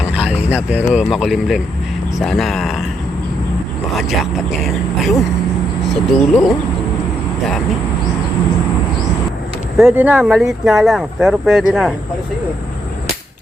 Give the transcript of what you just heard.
Tanghali na pero makulimlim. Sana maka-jackpot ngayon. Ayun, sa dulo oh. Dami. Pwede na, maliit nga lang, pero pwede na. Para sa'yo eh.